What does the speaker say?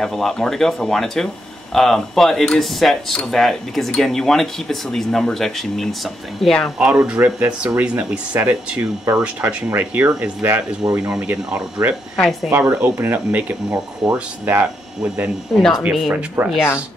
Have a lot more to go if I wanted to. But it is set so that, because again, you want to keep it so these numbers actually mean something. Yeah. Auto drip, that's the reason that we set it to burst touching right here, is that is where we normally get an auto drip. I see. If I were to open it up and make it more coarse, that would then almost be a French press. Yeah.